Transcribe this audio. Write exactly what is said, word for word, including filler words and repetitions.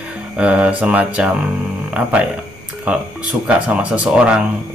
Eh, semacam apa ya, kalau suka sama seseorang.